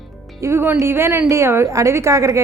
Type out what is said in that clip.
ఇవిగోండి, ఇవేనండి అడవి కాకరకాయ.